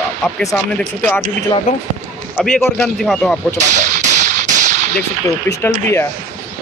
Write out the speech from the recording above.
आपके सामने देख सकते हो, आरपीबी चलाता हूँ। अभी एक और गन दिखाता हूँ आपको चलाता हूँ, देख सकते हो पिस्टल भी है।